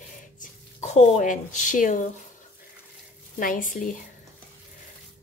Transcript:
Cold and chill nicely.